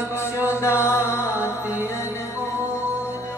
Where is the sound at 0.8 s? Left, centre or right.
Left.